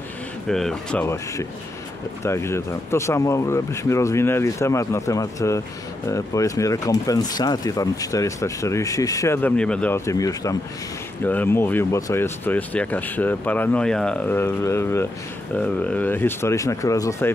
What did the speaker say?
W całości. Także tam, to samo byśmy rozwinęli temat na temat powiedzmy rekompensaty, tam 447, nie będę o tym już tam mówił, bo to jest jakaś paranoja historyczna, która zostaje.